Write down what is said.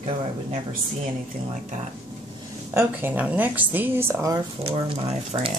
Go, I would never see anything like that. Okay, now next, these are for my friend.